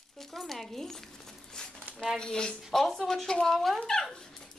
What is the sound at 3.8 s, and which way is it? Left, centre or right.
Dog, centre.